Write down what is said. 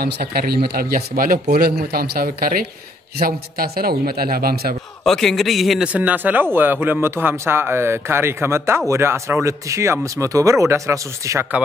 50 ካሬ ይመጣል ብዬ አስባለሁ። በ250 ብር ካሬ ሂሳቡን ስታሰላው ይመጣል በ50 ብር። Okay፣ እንግዲህ ይህን ስናሰላው 250 ካሬ ከመጣ ወደ 12,500 ብር፣ ወደ 13,000 አካባቢ።